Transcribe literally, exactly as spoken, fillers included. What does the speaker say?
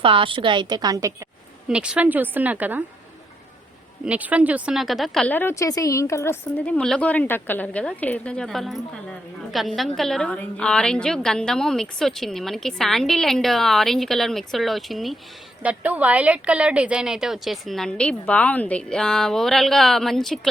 ఫాస్ట్గా అయితే contact. Next one చూస్తున్నా కదా, నెక్స్ట్ వన్ చూస్తున్నా కదా, కలర్ వచ్చేసి ఏం కలర్ వస్తుంది ఇది? ముల్లగోరింటాకు కలర్ కదా క్లియర్గా చెప్పాలంటే. గంధం కలర్, ఆరెంజ్, గంధము మిక్స్ వచ్చింది మనకి. Sandal and orange colour మిక్స్లో వచ్చింది. That violet colour design అయితే వచ్చేసిందండి. బాగుంది. ఓవరాల్గా మంచి.